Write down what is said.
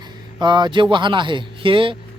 जे वाहन आहे हे.